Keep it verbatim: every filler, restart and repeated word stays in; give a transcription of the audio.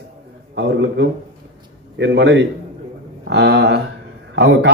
அவர்களுக்கும், என் மனைவி, அவங்க.